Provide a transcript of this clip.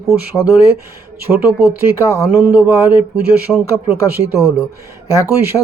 সদরে ছোট পত্রিকা আনন্দবাহারের পুজোর সংখ্যা প্রকাশিত হলো। একই সাথে।